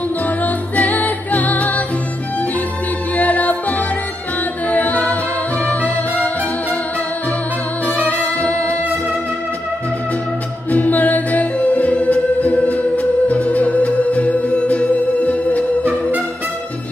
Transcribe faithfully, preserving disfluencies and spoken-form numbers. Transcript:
No los dejas ni siquiera parpadear. Malagueña.